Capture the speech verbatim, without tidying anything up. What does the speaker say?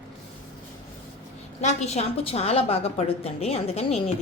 నాకు ఈ షాంపూ చాలా బాగా పడుద్దండి, అందుకని నేను ఇది.